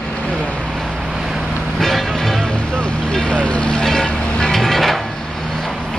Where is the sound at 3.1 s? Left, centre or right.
Left.